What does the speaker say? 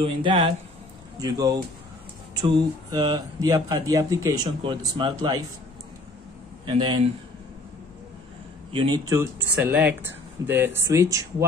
Doing that, you go to the application called SmartLife, and then you need to select the switch